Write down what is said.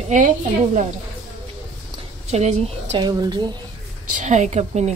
ए अबू बुला रहे। चलिए जी, चाय उबल रही है, चाय कप में।